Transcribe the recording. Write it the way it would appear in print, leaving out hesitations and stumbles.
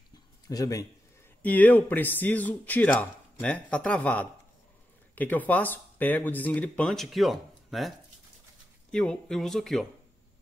Veja bem. E eu preciso tirar, né? Tá travado. O que que eu faço? Pego o desengripante aqui, ó, né? E eu uso aqui, ó.